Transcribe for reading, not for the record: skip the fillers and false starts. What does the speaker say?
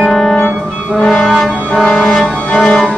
(no speech)